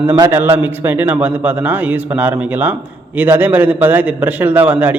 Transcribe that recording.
இந்த மாதிரி நல்லா மிக்ஸ் பண்ணிவிட்டு நம்ம வந்து பார்த்தோன்னா யூஸ் பண்ண ஆரம்பிக்கலாம். இது அதே மாதிரி வந்து பார்த்தீங்கன்னா இது ப்ரஷ்ஷில் தான் வந்து.